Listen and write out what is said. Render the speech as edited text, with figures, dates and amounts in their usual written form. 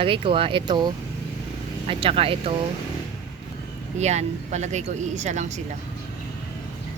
Palagay ko ito at saka ito. Yan, palagay ko iisa lang sila.